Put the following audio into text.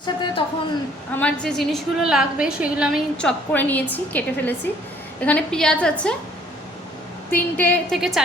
সাথে তখন আমার যে জিনিসগুলো লাগবে সেগুলো আমি চপ করে নিয়েছি, কেটে ফেলেছি। এখানে পেঁয়াজ আছে 3টে থেকে 4।